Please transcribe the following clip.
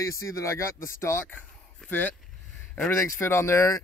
You see that I got the stock fit. Everything's fit on there.